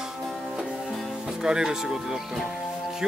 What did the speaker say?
疲れる仕事だったな。